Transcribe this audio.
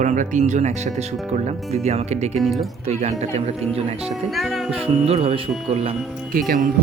আমরা তিনজন একসাথে শ্যুট করলাম। দিদি আমাকে ডেকে নিল, তো এই গানটাতে আমরা তিনজন একসাথে খুব সুন্দরভাবে শ্যুট করলাম। কে কেমন।